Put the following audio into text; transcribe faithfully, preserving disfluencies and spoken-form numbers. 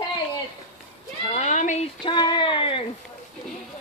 Okay, it's Tommy's turn.